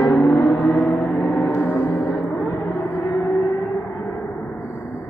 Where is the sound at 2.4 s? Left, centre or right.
Left.